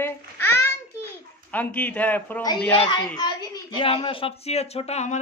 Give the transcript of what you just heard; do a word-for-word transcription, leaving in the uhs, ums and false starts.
अंकित। अंकित है फ्रॉम बिहार से। ये हमारा सबसे छोटा हमारा।